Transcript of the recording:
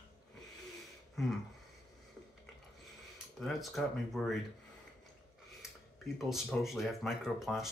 That's got me worried. People supposedly have microplastics.